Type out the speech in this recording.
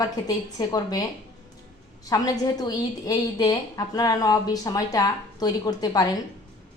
খেতে ইচ্ছে করবে। সামনে যেহেতু ঈদ, এই ঈদে আপনারা নওয়াবি সেমাইটা তৈরি করতে পারেন।